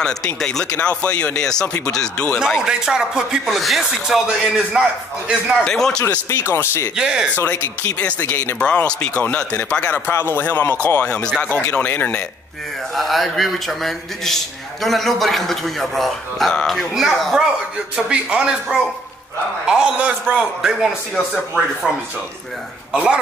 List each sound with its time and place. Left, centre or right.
0.0 s speech: centre
2.6 s a man's voice: centre
5.6 s speech: centre
6.2 s speech: left
7.0 s a man's voice: centre
7.3 s a man's voice: left
8.5 s a man's voice: centre; by 11.1 s left
11.1 s a man's voice: centre
12.9 s a man's voice: centre
17.9 s a man's voice: centre